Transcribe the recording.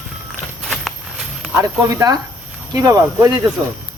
আরে কবিতা, কি ব্যাপার, কই যাইতেছো?